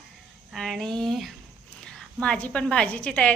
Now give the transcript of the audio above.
आणि माझी पण भाजीची तयारी.